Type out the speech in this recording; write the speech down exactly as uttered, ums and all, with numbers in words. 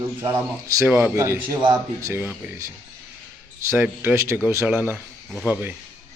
ગૌશાળામાં સેવા આપી રહી. સેવા આપી. સેવા આપી રહી છે. સાહેબ, ટ્રસ્ટ ગૌશાળાના મફાભાઈ.